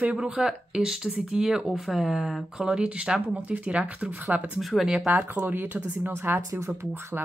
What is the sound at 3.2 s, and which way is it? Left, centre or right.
Speech, right.